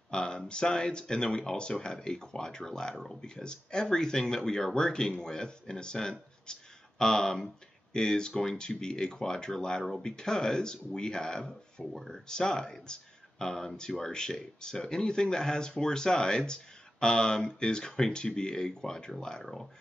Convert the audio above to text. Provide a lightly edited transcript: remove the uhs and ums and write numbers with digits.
sides. And then we also have a quadrilateral because everything that we are working with, in a sense, is going to be a quadrilateral because we have four sides to our shape. So anything that has four sides is going to be a quadrilateral.